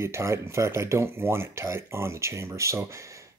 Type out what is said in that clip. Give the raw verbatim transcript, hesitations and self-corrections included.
Tight. In fact, I don't want it tight on the chamber. So